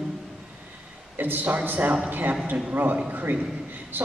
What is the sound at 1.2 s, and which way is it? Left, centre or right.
A man's voice, right.